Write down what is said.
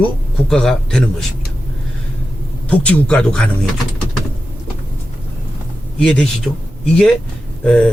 국가가 되는 것입니다. 복지국가도 가능해죠. 이해되시죠? 이게.